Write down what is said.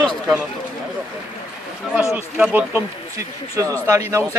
Szóstka, no to. Była szóstka, bo tą przez ustali na ósemkę.